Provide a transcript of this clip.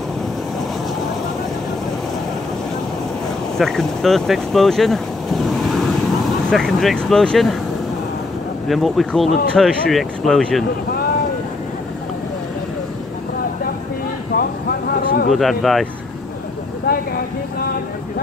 First explosion, secondary explosion, then what we call the tertiary explosion. Got some good advice.